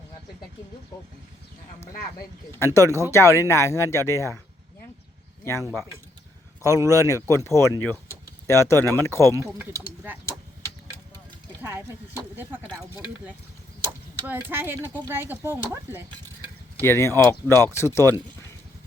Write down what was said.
เป็นตากินอยู่กก อำลาเบิ่งถึง อันต้นของเจ้านี่หน้าเฮือนเจ้าเด้ค่ะ ยัง ยังบ่ ของลุงเลินนี่ก็ก้นโพนอยู่ แต่ว่าต้นน่ะมันขม ขมจนกินบ่ได้ ไปขายไผสิซื้อได้ผักกะเดาบ่อึดเลย เปิดชาเห็นนะกกไดกระโป้งหมดเลย เดี๋ยวนี้ออกดอกสู่ต้น